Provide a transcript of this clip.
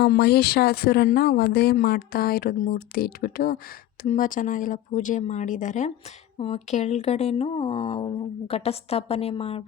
ಮಹಿಷಾಸುರನ ವಧೆ ಮಾಡ್ತಾ ಇರೋದು ಮೂರ್ತಿ ಇಟ್ಬಿಟ್ಟು ತುಂಬ ಚೆನ್ನಾಗೆಲ್ಲ ಪೂಜೆ ಮಾಡಿದ್ದಾರೆ. ಕೆಳಗಡೆನೂ ಘಟಸ್ಥಾಪನೆ.